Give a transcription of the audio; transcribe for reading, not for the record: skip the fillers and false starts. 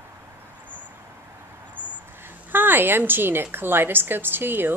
Hi, I'm Jean at Kaleidoscopes to You.